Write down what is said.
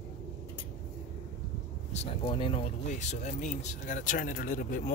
It's not going in all the way, so that means I got to turn it a little bit more.